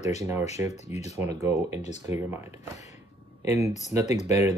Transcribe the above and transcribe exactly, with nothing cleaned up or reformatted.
thirteen hour shift, you just wanna go and just clear your mind. And nothing's better.